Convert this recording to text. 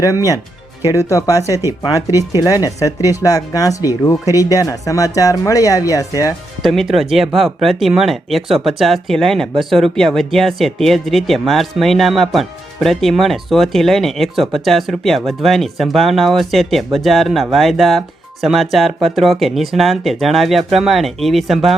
દરમિયાન ખેડૂતો પાસેથી 35થી લઈને 36 લાખ ગાંસડી રૂ ખરીદ્યાના સમાચાર મળી આવ્યા છે. તો મિત્રો, જે ભાવ પ્રતિ મણે 150થી લઈને 200 રૂપિયા વધ્યા છે, તે જ રીતે માર્ચ મહિનામાં પણ પ્રતિ મણે 100થી લઈને 150 રૂપિયા વધવાની સંભાવનાઓ છે. તે બજારના વાયદા, સમાચાર પત્રો કે નિષ્ણાંતે જણાવ્યા પ્રમાણે એવી સંભાવના.